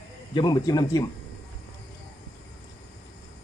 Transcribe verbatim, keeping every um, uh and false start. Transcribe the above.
เดี๋ยวมึงไปจิ้มน้ำจิ้ม